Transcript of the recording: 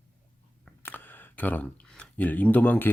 결혼. 1. 임도만.